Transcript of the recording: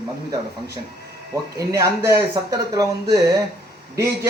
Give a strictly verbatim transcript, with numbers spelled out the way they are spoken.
மதுமிதாவோட function. Okay, இன்னும் அந்த சத்திரத்தில் வந்து டிஜே.